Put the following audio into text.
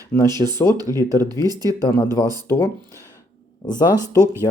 На 600, літр 200 та на 200 за 105.